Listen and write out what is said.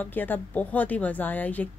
किया था, बहुत ही मज़ा आया। ये।